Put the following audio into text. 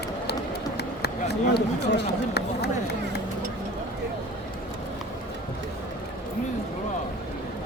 상하이도 140.